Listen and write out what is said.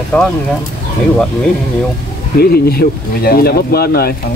Có nghỉ hoặc nghỉ thì nhiều. Nghỉ thì nhiều. Vậy là bấp bênh rồi.